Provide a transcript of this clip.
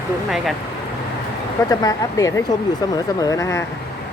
ดูข้างในกัน ก็จะมาอัปเดตให้ชมอยู่เสมอๆนะฮะ